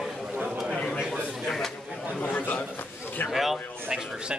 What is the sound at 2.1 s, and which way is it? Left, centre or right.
Speech, left.